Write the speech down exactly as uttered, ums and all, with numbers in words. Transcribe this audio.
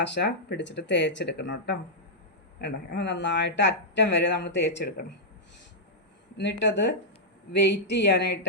പശ പിടിച്ചിട്ട് തേച്ചെടുക്കണം കേട്ടോ. വേണ്ട, നന്നായിട്ട് അറ്റം വരെ നമ്മൾ തേച്ചെടുക്കണം. എന്നിട്ടത് വെയിറ്റ് ചെയ്യാനായിട്ട്.